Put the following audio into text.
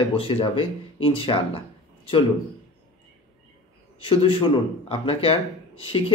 বসে যাবে ইনশাআল্লাহ। চলুন শুধু শুনুন, আপনাকে আর শিখে।